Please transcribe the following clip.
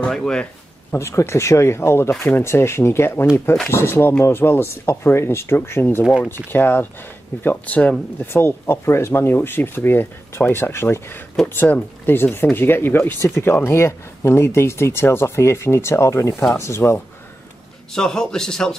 Right way. I'll just quickly show you all the documentation you get when you purchase this lawnmower, as well as operating instructions, a warranty card. You've got the full operator's manual, which seems to be here twice actually. But these are the things you get. You've got your certificate on here. You'll need these details off here if you need to order any parts as well. So I hope this has helped.